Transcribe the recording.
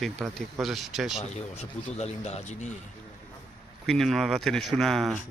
In pratica cosa è successo? Ma io ho saputo dalle indagini. Quindi non avevate nessuna...